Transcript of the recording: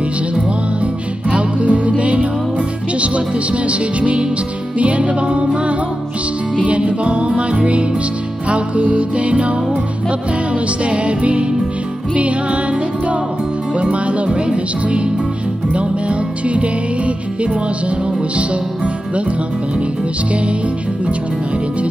Reason why, how could they know just what this message means? The end of all my hopes, the end of all my dreams. How could they know a palace there had been behind the door where my love reigned as queen? No melt today, it wasn't always so. The company was gay, we turned night into